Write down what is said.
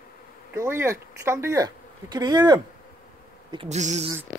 Go here, stand here. You can hear them. You can.